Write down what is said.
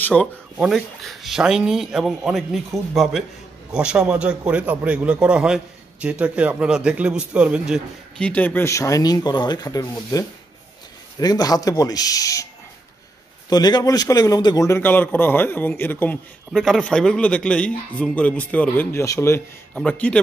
অনেক শাইনি এবং অনেক নিখুঁতভাবে ঘষা মাজা করে তারপরে এগুলো করা হয়, যেটাকে আপনারা দেখলে বুঝতে পারবেন যে কি টাইপের শাইনিং করা হয় খাটের মধ্যে। এটা কিন্তু হাতে পলিশ। তো লেকার পলিশ করলে এগুলোর মধ্যে গোল্ডেন কালার করা হয় এবং এরকম আপনার কাঠের ফাইবারগুলো দেখলেই জুম করে বুঝতে পারবেন যে আসলে আমরা কী টাইপের।